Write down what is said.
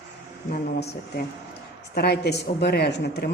Наносити. Старайтесь обережно тримати.